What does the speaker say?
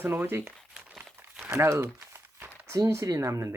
오직 하나의 진실이 남는다.